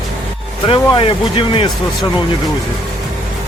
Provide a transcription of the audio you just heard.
Триває будівництво, шановні друзі.